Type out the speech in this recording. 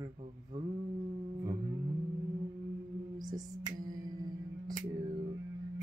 Suspend to.